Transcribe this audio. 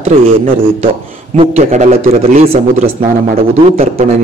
ಜಾತ್ರೆಯೇ ನೆರೆದಿತ್ತು. ಮುಖ್ಯ ಕಡಲ ತೀರದಲ್ಲಿ ಸಮುದ್ರ ಸ್ನಾನ ಮಾಡುವುದು, ತರ್ಪಣ.